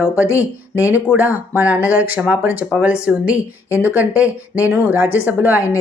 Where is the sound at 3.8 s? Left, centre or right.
Right.